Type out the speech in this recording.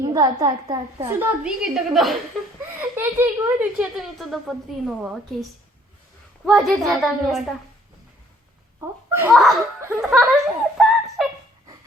Да, так. Сюда двигай тогда. Я тебе говорю, что ты мне туда подвинула. Окей. Хватит, где там Так, давай. Место. О, даже не так же.